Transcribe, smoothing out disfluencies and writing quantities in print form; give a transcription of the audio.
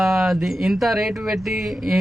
ఇంత రేటు పెట్టి.